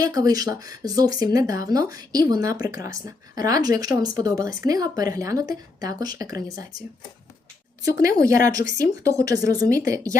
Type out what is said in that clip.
Яка вийшла зовсім недавно, і вона прекрасна. Раджу, якщо вам сподобалась книга, переглянути також екранізацію. Цю книгу я раджу всім, хто хоче зрозуміти,